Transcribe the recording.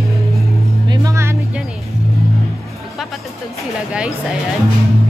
May mga ano dyan eh. Nagpapatugtog sila guys. Ayan.